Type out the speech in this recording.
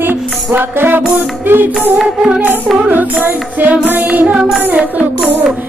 వక్ర బుద్ధి చూపునెప్పుడు స్వచ్ఛమైన మనసుకు.